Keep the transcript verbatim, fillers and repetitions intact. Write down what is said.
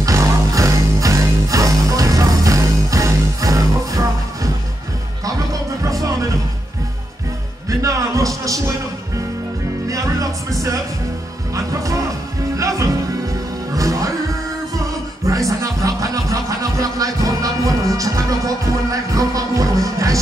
Come look up to perform, you know. Me nah rush the show, you know. Me I relax myself and perform. Level. Rival. Rise and a crack and a crack and a crack like thunderbolt. Shut a broke up bone like lumberboard.